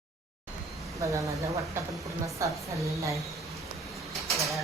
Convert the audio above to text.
बघा, माझा वाट्टा पण पूर्ण साफ झालेला आहे. बघा.